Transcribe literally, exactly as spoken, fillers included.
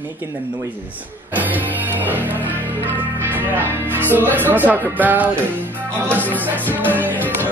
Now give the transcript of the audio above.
Making them noises. Yeah. So let's not talk about it.